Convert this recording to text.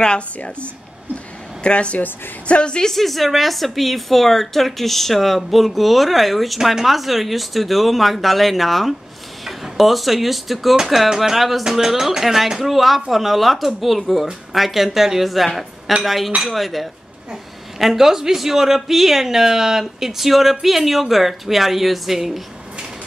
Gracias. Gracias. So this is a recipe for Turkish bulgur, which my mother used to do, Magdalena. Also used to cook when I was little, and I grew up on a lot of bulgur, I can tell you that, and I enjoyed it. And goes with European, it's European yogurt we are using.